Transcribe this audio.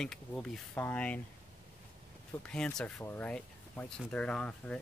Think we'll be fine. That's what pants are for, right? Wipe some dirt off of it.